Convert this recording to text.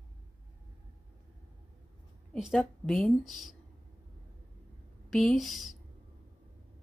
Is that beans? Peas?